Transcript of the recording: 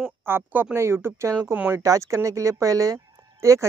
आपको अपने YouTube channel को मोनेटाइज करने के लिए पहले 1000।